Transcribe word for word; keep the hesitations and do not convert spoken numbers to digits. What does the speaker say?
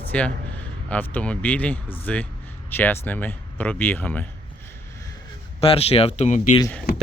Автомобілі з чесними пробігами. Перший автомобіль.